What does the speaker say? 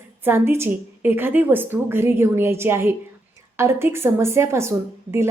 चांदीची एखादी वस्तू घरी घेऊन यायची आहे. आर्थिक समस्यापासून दिला.